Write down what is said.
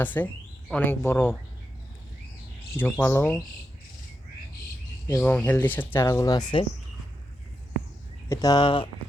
আছে অনেক বড় ঝোপালো এবং হেলদি চারাগুলো আছে। এটা।